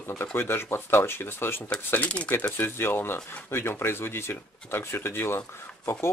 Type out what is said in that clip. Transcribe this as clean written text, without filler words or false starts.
На такой даже подставочке. Достаточно так солидненько это все сделано. Ну, видимо, производитель так все это дело упаковал.